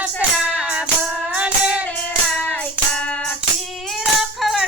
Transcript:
દસરા ભલે રે રાયકા. શીરો.